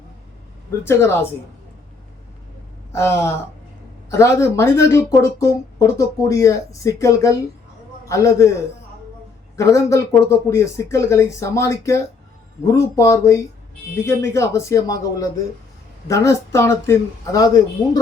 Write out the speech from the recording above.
விருச்சக ராசி, அதாவது மனிதர்கள் கொடுக்கக்கூடிய சிக்கல்கள் அல்லது கிரகங்கள் கொடுக்கக்கூடிய சிக்கல்களை சமாளிக்க குரு பார்வை மிக மிக அவசியமாக உள்ளது. தனஸ்தானத்தின், அதாவது